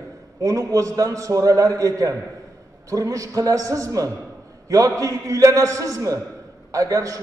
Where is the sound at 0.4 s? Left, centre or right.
Right.